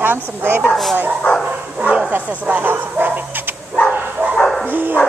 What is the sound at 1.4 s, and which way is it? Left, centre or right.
Bow-wow, right.